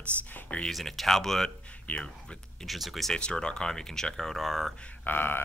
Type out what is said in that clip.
You're using a tablet, you're with intrinsicallysafestore.com, you can check out our